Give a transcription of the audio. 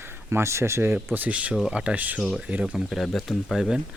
মাস শেষে 2500, 2800 এরকম করে বেতন পাইবেন।